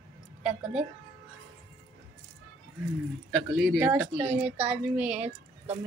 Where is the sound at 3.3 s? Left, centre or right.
Centre.